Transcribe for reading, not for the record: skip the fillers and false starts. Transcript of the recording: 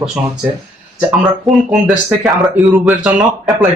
প্রশ্ন হচ্ছে যে আমরা কোন কোন দেশ থেকে আমরা ইউরোপের জন্য অ্যাপ্লাই।